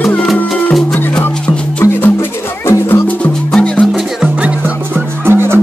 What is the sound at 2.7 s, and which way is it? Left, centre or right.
Music, left.